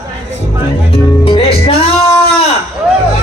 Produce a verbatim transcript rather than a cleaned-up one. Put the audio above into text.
Krishna.